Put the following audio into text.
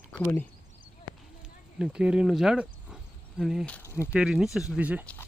ખબર નહીં. ને કેરીનું ઝાડ અને કેરી નીચે સુધી છે.